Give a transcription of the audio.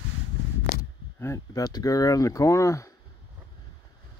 Alright, about to go around the corner.